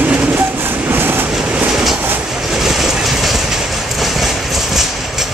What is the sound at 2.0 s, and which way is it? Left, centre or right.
Train, right.